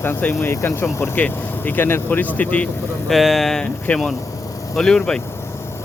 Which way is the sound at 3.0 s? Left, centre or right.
Centre.